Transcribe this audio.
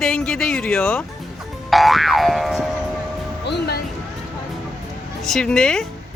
Dengede yürüyor. Oğlum ben Şimdi.